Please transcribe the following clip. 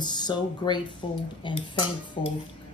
So grateful and thankful.